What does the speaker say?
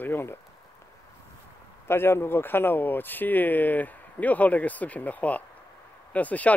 用的。大家如果看了我7月6号那个视频的话，那是夏。